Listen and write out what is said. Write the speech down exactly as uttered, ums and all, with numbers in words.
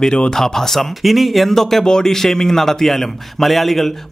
വിരോധാഭാസം. ഇനി എന്തൊക്കെ ബോഡി ഷേമിംഗ് നടത്തിയാലും മലയാളികൾ